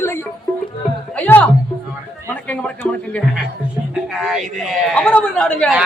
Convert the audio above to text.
இல்லை. ஐயா வணக்கங்க, வணக்கம், வணக்கங்க. இது அமரபுரி நாடுங்க.